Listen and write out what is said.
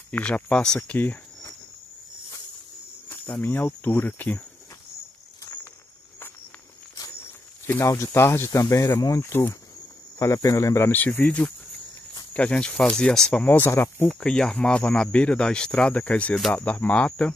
E já passa aqui da minha altura aqui. Final de tarde também era muito, vale a pena lembrar neste vídeo, que a gente fazia as famosas arapuca e armava na beira da estrada, quer dizer, da mata.